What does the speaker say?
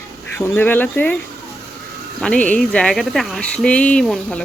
সন্ধেবেলাতে মানে এই জায়গাটাতে আসলেই মন ভালো।